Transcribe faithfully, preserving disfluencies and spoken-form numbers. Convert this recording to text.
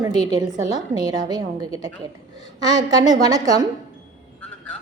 Details எல்லாம் நேராகவே அவங்கக்கிட்ட கேட்டேன். ஆ கண்ணு, வணக்கம்.